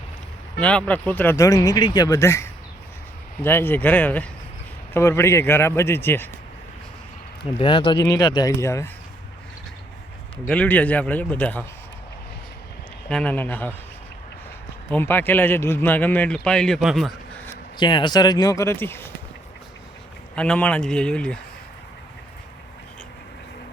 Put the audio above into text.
ના, આપણા કૂતરા ધોડી નીકળી ગયા બધા, જાય છે ઘરે. હવે ખબર પડી કે ઘર આ બાજુ જ છે. ભેં તો હજી નિરાતે આવી હવે. ગલુડિયા છે આપણે જો બધા. હા, નાના નાના. હા, ઓમ પાકેલા છે, દૂધમાં ગમે એટલું પાઈ લ્યો પણ આમાં ક્યાંય અસર જ ન કરે. આ નમાણા જ દે, જોઈ લ્યો.